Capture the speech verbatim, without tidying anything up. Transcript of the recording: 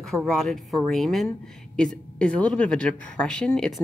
Carotid foramen is, is a little bit of a depression. It's